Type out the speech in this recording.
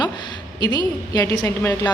ఇది 80 సెంటీమీటర్.